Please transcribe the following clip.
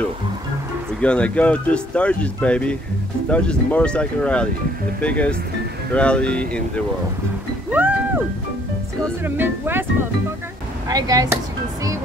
We're gonna go to Sturgis, baby. Sturgis Motorcycle Rally, the biggest rally in the world. Woo! Let's go to the Midwest, motherfucker. All right, guys, as you can see,